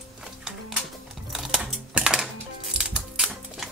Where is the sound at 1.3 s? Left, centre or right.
Centre.